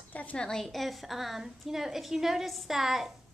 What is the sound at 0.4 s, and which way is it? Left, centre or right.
Speech, centre.